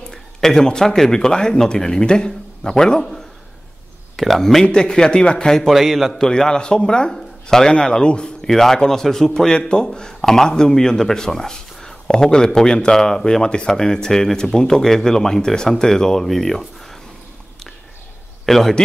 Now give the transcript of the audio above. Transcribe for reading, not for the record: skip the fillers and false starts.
Es demostrar que el bricolaje no tiene límites, ¿de acuerdo? Que las mentes creativas que hay por ahí en la actualidad a la sombra salgan a la luz y dar a conocer sus proyectos a más de 1 millón de personas. Ojo que después voy a matizar en este punto, que es de lo más interesante de todo el vídeo. El objetivo